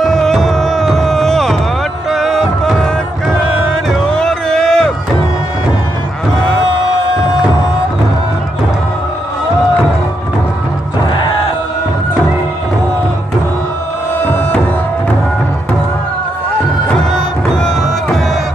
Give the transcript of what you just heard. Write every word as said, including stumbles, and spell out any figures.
हट पकड़ो रे।